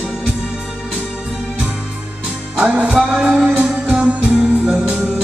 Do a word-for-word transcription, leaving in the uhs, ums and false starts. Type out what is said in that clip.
I find complete love.